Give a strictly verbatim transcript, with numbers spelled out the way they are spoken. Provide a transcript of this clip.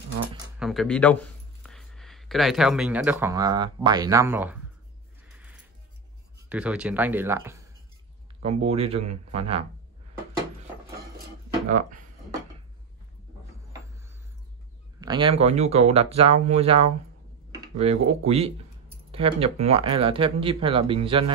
Đó, là một cái bi đông. Cái này theo mình đã được khoảng bảy năm rồi, từ thời chiến tranh để lại. Combo đi rừng hoàn hảo. Đó. Anh em có nhu cầu đặt dao, mua dao về gỗ quý, thép nhập ngoại hay là thép nhíp hay là bình dân.